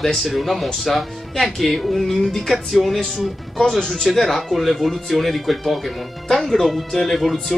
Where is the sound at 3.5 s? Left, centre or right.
Centre.